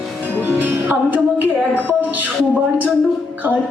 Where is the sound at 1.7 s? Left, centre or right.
Right.